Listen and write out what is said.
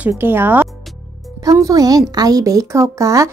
줄게요. 평소엔 아이 메이크업과